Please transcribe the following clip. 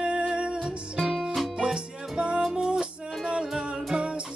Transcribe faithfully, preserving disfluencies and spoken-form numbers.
Pues llevamos en el alma.